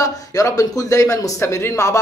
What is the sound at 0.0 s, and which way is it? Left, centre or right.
Speech, left.